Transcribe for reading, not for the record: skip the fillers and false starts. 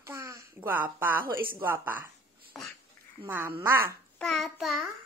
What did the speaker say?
Guapa. Who is guapa? Mama. Papa.